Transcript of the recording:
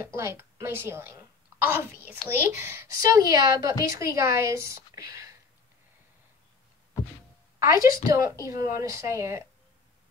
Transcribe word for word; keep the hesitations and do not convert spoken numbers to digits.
Like, my ceiling, obviously. So yeah, but basically, guys, I just don't even want to say it.